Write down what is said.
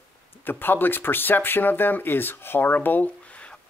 The public's perception of them is horrible.